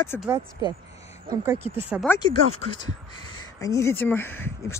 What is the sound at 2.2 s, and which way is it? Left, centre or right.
Speech, centre.